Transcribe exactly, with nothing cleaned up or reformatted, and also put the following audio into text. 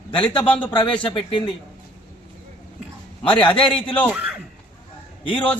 దళిత బంధు ప్రవేశపెట్టింది. మరి అదే రీతిలో ఈరోజు.